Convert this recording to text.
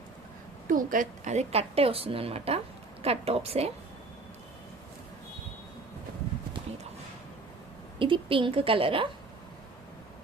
Two cut, అదే కట్టే వస్తుంది అనమాట, కట్ టాప్సే. ఇది పింక్ కలర్.